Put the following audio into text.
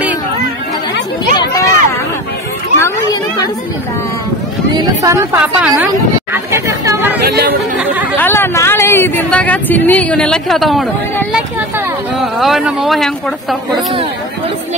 ನೀನು ಸಣ್ಣ ಪಾಪ ಅಲ್ಲ, ನಾಳೆ ಈ ದಿನದಾಗ ಚಿನ್ನಿ ಇವನ್ನೆಲ್ಲ ಕೇಳ್ತಾವ ನೋಡು. ಅವ ನಮ್ಮವ್ವ ಹೆಂಗ್ ಕೊಡಿಸ್ತಾವ ಕೊಡಿಸ್ಲಿ.